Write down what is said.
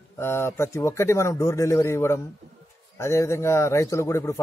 ప్రతి ఒక్కటి మనం డోర్ డెలివరీ ఇవ్వడం, అదేవిధంగా రైతులు కూడా ఇప్పుడు.